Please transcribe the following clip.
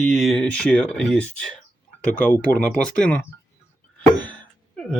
І ще є така упорна пластина.